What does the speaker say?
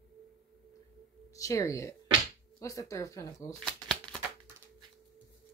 Chariot. What's the Three of Pentacles?